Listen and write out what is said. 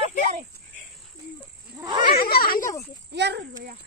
यार।